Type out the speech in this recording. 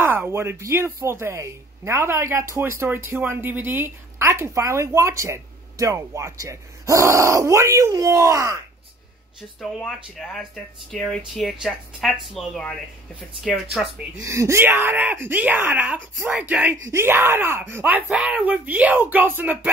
Ah, what a beautiful day. Now that I got Toy Story 2 on DVD, I can finally watch it. Don't watch it. What do you want? Just don't watch it. It has that scary THX Tex logo on it. If it's scary, trust me. Yada, yada, freaking yada! I've had it with you, Ghost in the